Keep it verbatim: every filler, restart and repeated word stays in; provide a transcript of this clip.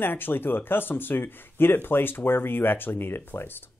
Actually, through a custom suit, get it placed wherever you actually need it placed.